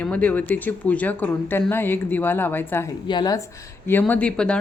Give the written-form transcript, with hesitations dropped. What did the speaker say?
यमदेवतेची पूजा करून त्यांना एक दिवा लावायचा आहे. यालाच यमदीपदान.